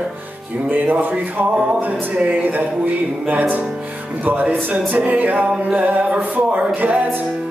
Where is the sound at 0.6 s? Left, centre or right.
Right.